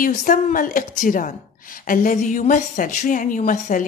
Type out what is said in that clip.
يسمى الاقتران الذي يمثل، شو يعني يمثل؟